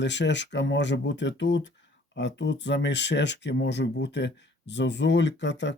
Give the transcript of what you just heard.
Шишка може бути тут, а тут замість шишки може бути зозулька.